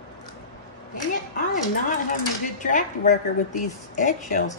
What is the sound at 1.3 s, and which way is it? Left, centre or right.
Speech, left.